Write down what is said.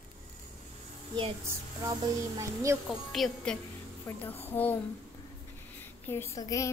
Yeah, it's probably my new computer for the home. Here's the game.